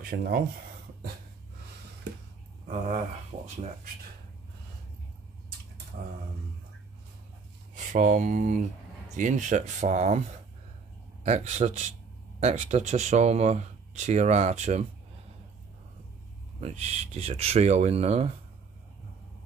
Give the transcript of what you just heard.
Now. What's next? From the insect farm, Extatosoma tiaratum, which is a trio in there.